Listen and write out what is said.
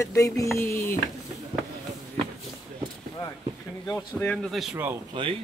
Baby. Right, can you go to the end of this row, please?